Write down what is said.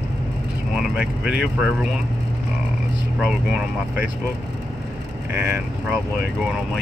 Just want to make a video for everyone. This is probably going on my Facebook and probably going on my